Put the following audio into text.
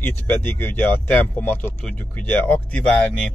Itt pedig ugye a tempomatot tudjuk ugye aktiválni.